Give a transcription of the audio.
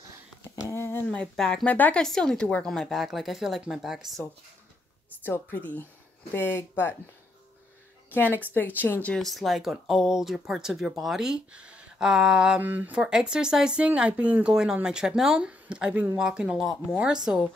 And my back, I still need to work on my back. Like, I feel like my back is still pretty big, but can't expect changes like on all your parts of your body. For exercising, I've been going on my treadmill. I've been walking a lot more. So